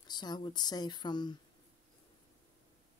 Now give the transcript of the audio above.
So I would say from